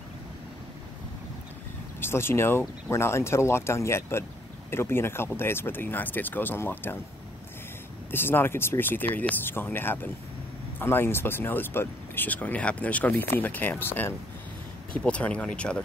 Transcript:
Just to let you know, we're not in total lockdown yet, but it'll be in a couple days where the United States goes on lockdown. This is not a conspiracy theory. This is going to happen. I'm not even supposed to know this, but it's just going to happen. There's going to be FEMA camps and people turning on each other.